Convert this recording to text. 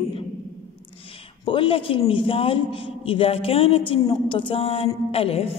بقول لك المثال: إذا كانت النقطتان ألف.